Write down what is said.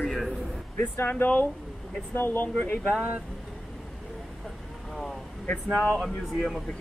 This time though, it's no longer a bath. It's now a museum of the